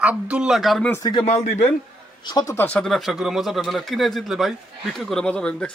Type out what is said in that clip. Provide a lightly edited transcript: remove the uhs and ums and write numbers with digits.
Abdullah garments থেকে মাল দিবেন, সততার সাথে ব্যবসা করে মজা পাবেন। না কিনে জিতলে ভাই বিক্রি করে মজা পাবেন।